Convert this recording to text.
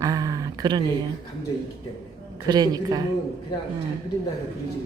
아, 그러네요. 그 감정이 있기 때문에. 그러니까. 그림은 그냥 잘 그린다 해서 그리지.